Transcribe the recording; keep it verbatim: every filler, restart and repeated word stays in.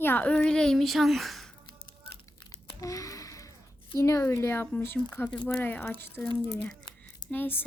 Ya öyleymiş ama. Yine öyle yapmışım kapibarayı açtığım gibi. Neyse.